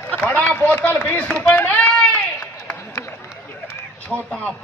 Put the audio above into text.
बड़ा बोतल 20 रुपए में, छोटा।